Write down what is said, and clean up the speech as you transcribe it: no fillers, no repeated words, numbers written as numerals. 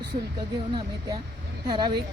शुल्क घेऊन आम्ही त्या ठराविक.